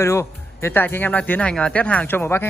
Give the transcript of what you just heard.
Hiện tại thì anh em đang tiến hành test hàng cho một bác khách.